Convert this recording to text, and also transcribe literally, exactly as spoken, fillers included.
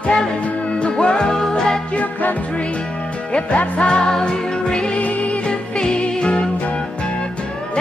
Telling the world that your country, if that's how you really do feel.